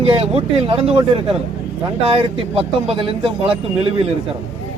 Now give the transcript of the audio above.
இங்கே ஊட்டியில் நடந்து கொண்டிருக்கிறது. 2019 வழக்கு நிலுவையில் இருக்கிறது.